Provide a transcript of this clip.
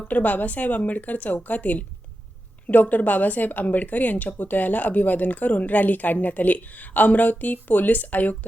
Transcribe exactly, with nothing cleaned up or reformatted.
बाबासाहेब आंबेडकर चौकातील डॉक्टर बाबासाहेब आंबेडकर यांच्या पुतळ्याला अभिवादन करून रॅली काढण्यात आली. अमरावती पोलीस आयुक्त.